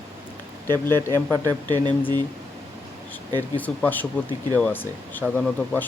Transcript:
Tablet এম্পাট্যাব 10 mg এর কিছু পার্শ্ব প্রতিক্রিয়াও আছে। সাধারণত পার্শ্ব